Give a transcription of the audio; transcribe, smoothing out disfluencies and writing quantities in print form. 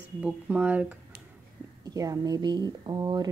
Bookmark, yeah, maybe, or.